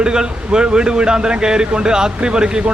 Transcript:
വീട് വീടാന്തരം കയറിക്കൊണ്ട് ആക്രി പെറുക്കിക്കൊണ്ട്.